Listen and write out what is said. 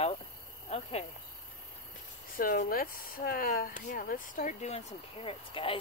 Out. Okay. So let's start doing some carrots, guys.